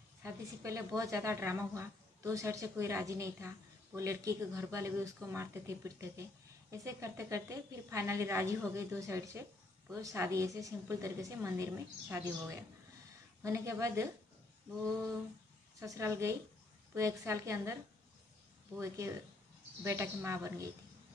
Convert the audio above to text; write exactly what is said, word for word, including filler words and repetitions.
शादी से पहले बहुत ज़्यादा ड्रामा हुआ, दो साइड से कोई राज़ी नहीं था। वो लड़की के घर वाले भी उसको मारते थे, पीटते थे। ऐसे करते करते फिर फाइनली राज़ी हो गई दो साइड से। वो शादी ऐसे सिंपल तरीके से मंदिर में शादी हो गया। होने के बाद वो ससुराल गई। वो एक साल के अंदर वो एक बेटा की माँ बन गई थी।